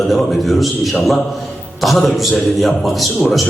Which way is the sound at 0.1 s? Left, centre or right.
Centre.